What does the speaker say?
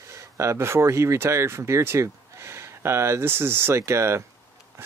Before he retired from PeerTube. This is like a